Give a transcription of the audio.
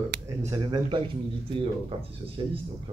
Elle ne savait même pas que je militais au Parti socialiste, donc.